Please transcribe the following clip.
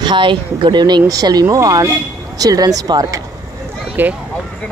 Hi, good evening. Shall we move on? Children's Park. Okay.